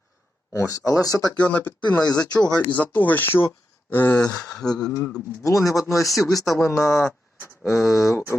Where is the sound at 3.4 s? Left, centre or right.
Left.